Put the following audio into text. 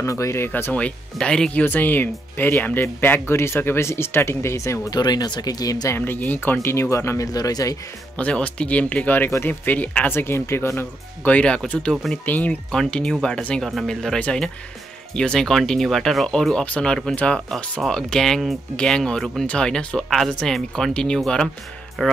गर्न गइरहेका छौँ है। डाइरेक्ट यो चाहिँ फेरि हामीले ब्याक गरिसकेपछि स्टार्टिङदेखि चाहिँ हुँदो रहेनछ कि गेम चाहिँ हामीले यहीँ कन्टिन्यू गर्न मिल्दो रहेछ है। म चाहिँ अस्ति गेम प्ले गरेको थिएँ, फेरि आज गेम प्ले गर्न गइरहेको छु, त्यो पनि त्यहीँ कन्टिन्यूबाट चाहिँ गर्न मिल्दो रहेछ होइन। यो चाहिँ कन्टिन्यूबाट र अरू अप्सनहरू पनि छ, ग्याङहरू पनि छ होइन। सो आज चाहिँ हामी कन्टिन्यू गरौँ। र।